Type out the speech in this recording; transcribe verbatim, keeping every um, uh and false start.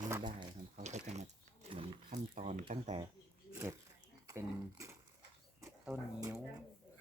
นี่ได้ครับเขาก็จะมาเหมือนขั้นตอนตั้งแต่เก็บเป็น ต้นงิ้ว